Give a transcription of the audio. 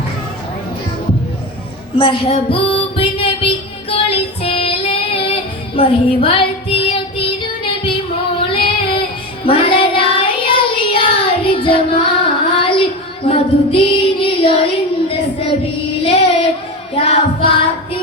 മെഹബൂബ് നബിക്കൊളിച്ചേലേ, മഹി വാഴ്ത്തിയ തിരുനബി മോളെ, മലരായി അലിയാർ ജമാലി മധുദീനിലൊളിന്ത സബീലേ യാ.